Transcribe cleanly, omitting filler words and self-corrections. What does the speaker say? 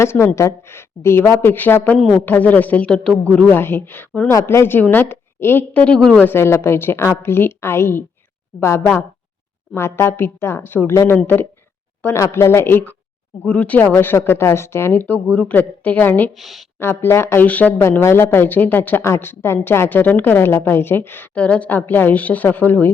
म्हणतात, देवापेक्षा पण मोठा जर असेल तर तो गुरु आहे. म्हणून आपल्या जीवनात एक तरी गुरु असायला पाहिजे. आपली आई, बाबा, माता, पिता सोडल्यानंतर पण आपल्याला एक गुरुची आवश्यकता असते आणि तो गुरु प्रत्येकाने आपल्या आयुष्यात बनवायला पाहिजे, त्यांचे आचरण करायला पाहिजे, तरच आपले आयुष्य सफल होईल.